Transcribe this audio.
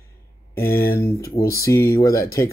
And we'll see where that takes